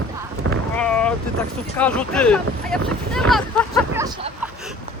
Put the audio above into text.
O, ty taksówkarzu, ty! A ja przepchnęłam, przepraszam.